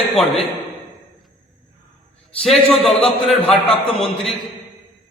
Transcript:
পর্বে সেচ ও জল দপ্তরের ভারপ্রাপ্ত মন্ত্রীর।